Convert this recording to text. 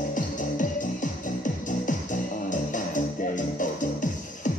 Game over.